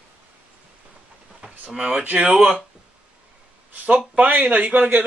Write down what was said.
Samoa Joe. Stop buying that, you're gonna get.